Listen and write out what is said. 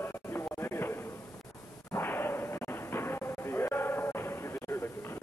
You don't want any of it.